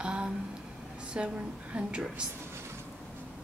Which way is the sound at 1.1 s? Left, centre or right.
Right.